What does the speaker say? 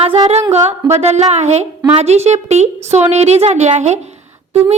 माझा रंग बदलला आहे, माझी शेपटी सोनेरी झाली आहे. तुम्ही.